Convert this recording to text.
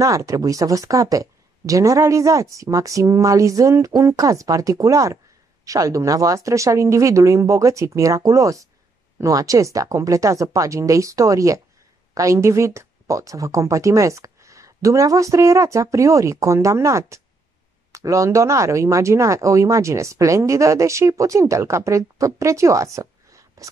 N-ar trebui să vă scape. Generalizați, maximalizând un caz particular, și al dumneavoastră și al individului îmbogățit miraculos. Nu acestea completează pagini de istorie. Ca individ pot să vă compătimesc. Dumneavoastră erați a priori condamnat. London are o imagine splendidă, deși puțin ca prețioasă.